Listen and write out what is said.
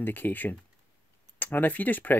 Indication. And if you just press